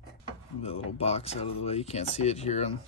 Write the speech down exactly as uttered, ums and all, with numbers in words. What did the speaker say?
Move that little box out of the way. You can't see it here on